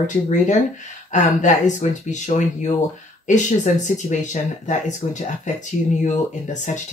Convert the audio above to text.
Reading that is going to be showing you issues and situation that is going to affect you in the Sagittarius.